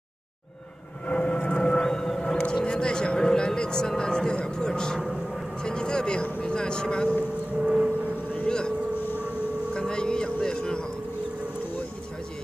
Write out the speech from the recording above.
今天带小儿子来 Lake Sundance 钓小破吃，天气特别好，零上7、8度，很热。刚才鱼咬的也很好，多一条接。